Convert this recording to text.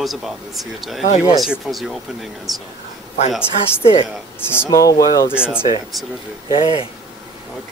About the theater, and he was here for the opening and so. Fantastic. Yeah. It's a small world, isn't it? Absolutely. Yeah. Okay.